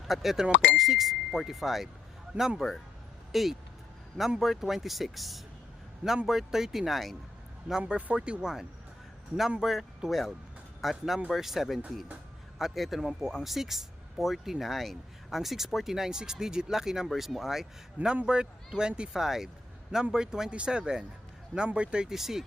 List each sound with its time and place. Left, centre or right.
0.1 s speech: centre
2.3 s a man's voice: right
3.3 s speech: centre
7.7 s speech: centre
18.1 s speech: centre
19.2 s speech: centre